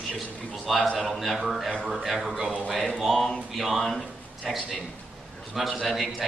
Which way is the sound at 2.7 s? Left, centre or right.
Centre.